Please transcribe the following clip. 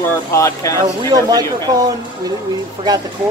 Our podcast. Our real microphone. We forgot the cord.